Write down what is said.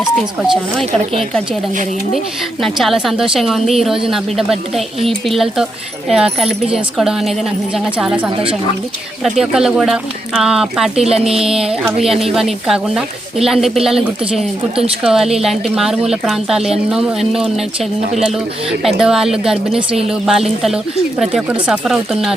తీసుకొచ్చాను. ఇక్కడ cake cut చేయడం జరిగింది. నాకు చాలా సంతోషంగా ఉంది. ఈరోజు నా బిడ్డ బర్త్డే ఈ పిల్లలతో కలిపి చేసుకోవడం అనేది నాకు నిజంగా చాలా సంతోషంగా ఉంది. ప్రతి ఒక్కళ్ళు కూడా పార్టీలని అవి అని ఇవని కాకుండా ఇలాంటి పిల్లల్ని గుర్తుంచుకోవాలి. ఇలాంటి మారుమూల ప్రాంతాలు ఎన్నో ఎన్నో ఉన్నాయి. చిన్న పిల్లలు, పెద్దవాళ్ళు, గర్భిణీ స్త్రీలు, బాలింతలు ప్రతి ఒక్కరు సఫర్ అవుతున్నారు.